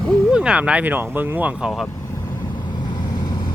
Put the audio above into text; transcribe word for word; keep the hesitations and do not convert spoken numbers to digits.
อู้ยงามได้พี่น้องเบิ่งง่วงเขาครับ